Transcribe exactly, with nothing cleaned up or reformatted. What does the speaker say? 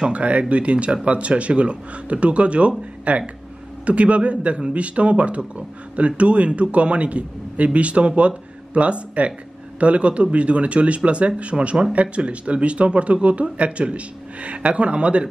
সংখ্যা এক দুই তিন চার পাঁচ ছয় সেগুলো। তো টু ক যোগ এক, তো কীভাবে দেখেন বিশতম পার্থক্য, তাহলে টু ইন্টু ক মানে কি এই বিশতম পদ প্লাস এক, তাহলে কত বিশ দুগুণে চল্লিশ প্লাস এক সমান সমান একচল্লিশ, তাহলে বিশতম পার্থক্য কত একচল্লিশ। এখন আমাদের।